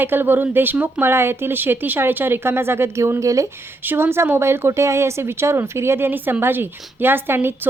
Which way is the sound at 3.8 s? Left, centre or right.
Right.